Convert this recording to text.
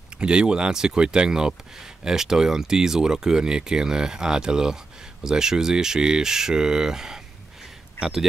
Ugye jól látszik, hogy tegnap este olyan 10 óra környékén állt el az esőzés, és hát ugye.